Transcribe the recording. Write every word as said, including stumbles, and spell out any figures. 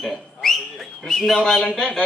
కృష్ణదేవరాయలు అంటే.